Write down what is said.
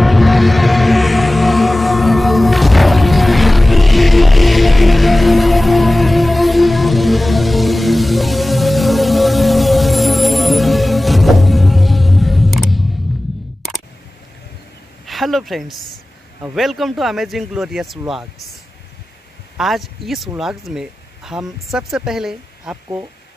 Hello friends, welcome to amazing glorious vlogs. आज इस vlogs में हम सबसे पहले आपको